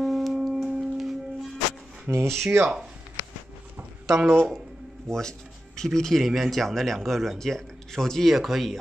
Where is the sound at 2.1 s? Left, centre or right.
Right.